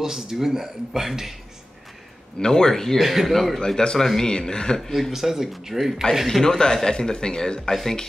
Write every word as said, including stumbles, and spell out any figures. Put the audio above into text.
Who else is doing that in five days? Nowhere here. No, like that's what I mean. Like besides like Drake. I you know what I, I think the thing is? I think.